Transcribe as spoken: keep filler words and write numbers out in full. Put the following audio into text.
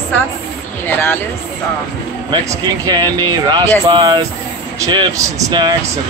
Minerales, um, Mexican candy, raspas, yes. Chips and snacks and